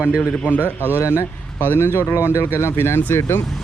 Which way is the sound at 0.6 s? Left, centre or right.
Right.